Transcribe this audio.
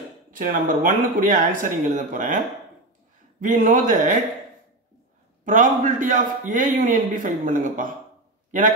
சரி, number 1க்குரிய answer இங்கே எழுத போகிறேன். We know that probability of A union B find பண்ணுங்கப்பா. ஏன்னா